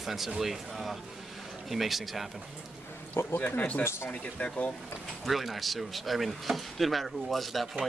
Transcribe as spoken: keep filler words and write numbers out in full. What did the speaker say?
Offensively, uh, he makes things happen. What, what kind of boost? Nice that Tony get that goal? Really nice. It was, I mean, didn't matter who it was at that point.